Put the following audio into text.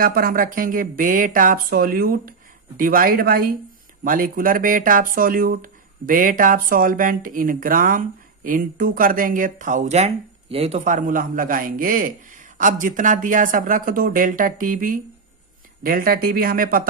पर हम रखेंगे weight of solute divide by molecular weight of solute, weight of solvent in gram into कर देंगे 1000। यही तो फार्मूला हम लगाएंगे। अब जितना दिया सब रख दो। डेल्टा टीबी हमें पता।